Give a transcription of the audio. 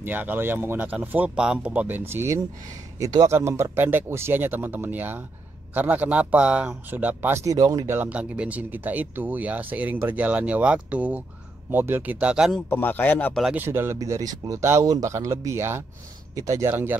Ya, kalau yang menggunakan fuel pump, pompa bensin, itu akan memperpendek usianya teman-teman ya. Karena kenapa? Sudah pasti dong di dalam tangki bensin kita itu ya, seiring berjalannya waktu, mobil kita kan pemakaian apalagi sudah lebih dari 10 tahun bahkan lebih ya. Kita jarang-jarang